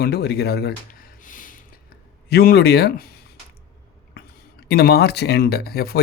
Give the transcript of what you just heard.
கொண்டு வருகிறார்கள். இவங்களுடைய இந்த March end FY.